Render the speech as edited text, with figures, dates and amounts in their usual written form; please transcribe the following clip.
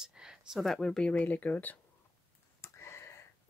So that will be really good.